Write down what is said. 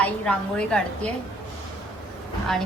आई रांगोळी काढते आणि.